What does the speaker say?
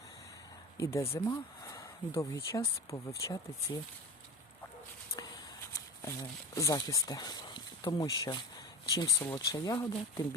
іде зима, довгий час повивчати ці захисти. Тому що чим солодша ягода, тим